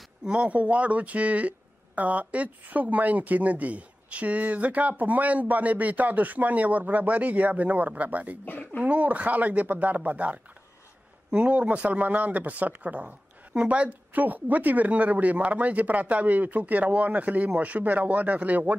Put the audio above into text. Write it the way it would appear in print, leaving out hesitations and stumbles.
ما خو غواړو چې هیڅ څوک ماین کې نه دي، چې ځکه په ماین باندې به تا دشمن یې ور برابرېږي یا به نه ور برابرېږي. نور خلک دې په در بدر کړ، نور مسلمانان دې په سټ کړه. نو باید څوک ګوتې ورنه وړي، مرمۍ چې پرته وي، څوک یې روان اخلي، ماشوم یې روان اخلي، غوټ.